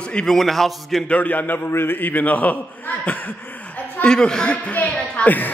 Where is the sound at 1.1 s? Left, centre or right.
Left.